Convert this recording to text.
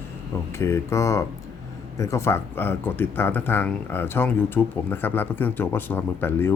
โอเคก็ งั้นก็ฝากกดติดตามทางช่อง YouTube ผมนะครับร้านพระเครื่องโจวัดสุธรเมืองแปดริ้ว